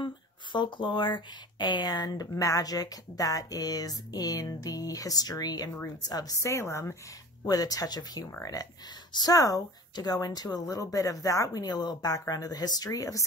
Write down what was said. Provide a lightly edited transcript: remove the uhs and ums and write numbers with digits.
Folklore and magic that is in the history and roots of Salem with a touch of humor in it. So, to go into a little bit of that, we need a little background of the history of